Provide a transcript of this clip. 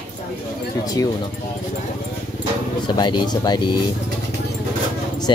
ຊິວໆເນາະ. ສະບາຍດີ ສະບາຍດີ.